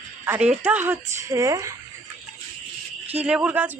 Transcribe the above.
আর এটা হচ্ছে কি লেবুর গাছ?